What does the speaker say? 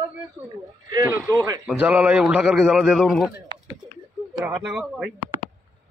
ये लो, दो है। जाला लाइए, उल्टा करके जाला दे दो उनको। जरा हाथ लगाओ भाई।